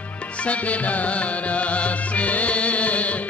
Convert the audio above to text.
سگلا راس۔